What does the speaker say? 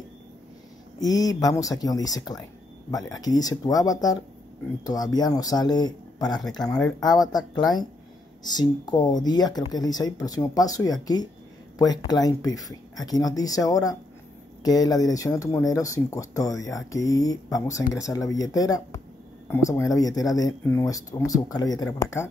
Y vamos aquí donde dice Claim. Vale, aquí dice tu avatar. Todavía no sale para reclamar el avatar Claim. 5 días, creo que le dice ahí, próximo paso. Y aquí, pues, Claim PiFi. Aquí nos dice ahora que la dirección de tu monedero sin custodia. Aquí vamos a ingresar la billetera. Vamos a poner la billetera de nuestro. Vamos a buscar la billetera por acá.